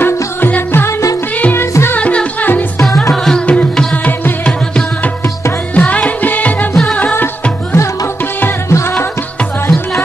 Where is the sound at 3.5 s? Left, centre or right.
Centre.